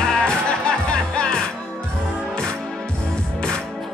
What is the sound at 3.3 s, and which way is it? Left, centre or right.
Music, centre.